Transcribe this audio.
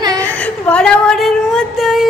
বরাবরের মতোই।